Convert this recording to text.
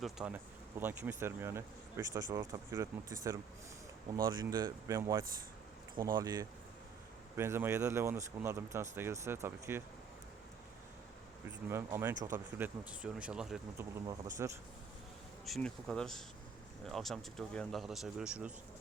4 tane. Buradan kim isterim yani? Beşiktaş olarak tabii ki Redmond isterim. Onun haricinde Ben White, Tonali, Benzema ya da Lewandowski, bunlardan bir tanesi de gelirse tabii ki üzülmem. Ama en çok tabii ki Redmond istiyorum. İnşallah Redmond'u bulurum arkadaşlar. Şimdi bu kadar. Akşam TikTok yayınında arkadaşlar görüşürüz.